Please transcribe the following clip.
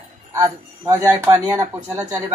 आज भौजाई पनिया ना पूछला चली।